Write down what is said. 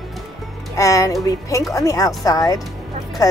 And it would be pink on the outside.